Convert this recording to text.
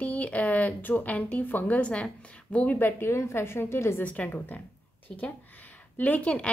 जो anti fungals हैं वो भी बैक्टीरियल इन्फेक्शन के रेजिस्टेंट होते हैं, ठीक है। लेकिन।